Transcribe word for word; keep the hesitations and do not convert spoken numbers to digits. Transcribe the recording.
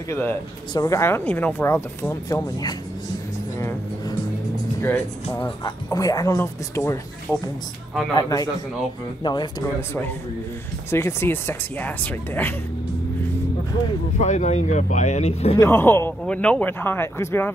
Look at that. So we're, I don't even know if we're allowed to film, film in here. Yeah. It's great. Uh, I, oh wait, I don't know if this door opens. at Oh no, this night. doesn't open. No, we have to go this way. So you can see his sexy ass right there. We're probably, we're probably not even gonna buy anything. No, no, we're not, because we don't have.